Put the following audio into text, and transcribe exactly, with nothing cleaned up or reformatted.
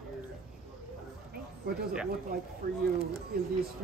What does it Yeah. look like for you in these